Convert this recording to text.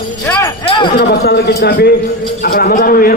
వచ్చిన భక్తాదులకు విజ్ఞప్తి, అక్కడ అన్నదానం.